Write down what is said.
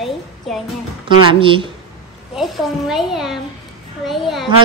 Chờ nha. Con làm gì? Để con lấy. Thôi.